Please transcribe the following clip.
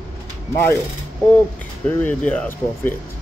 Majo. Och hur är deras pommes frites?